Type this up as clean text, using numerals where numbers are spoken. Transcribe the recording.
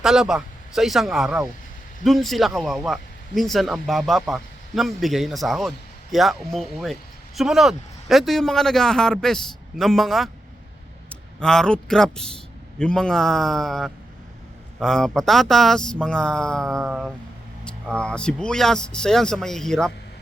Talaba sa isang araw. Dun sila kawawa. Minsan ang baba pa ng bigay na sahod. Kaya umuuwi. Sumunod, ito yung mga nag-harvest ng mga root crops. Yung mga patatas, mga sibuyas, isa yan sa mahihirap.